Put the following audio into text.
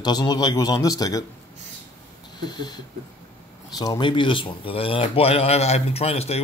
It doesn't look like it was on this ticket. So maybe this one, because I've been trying to stay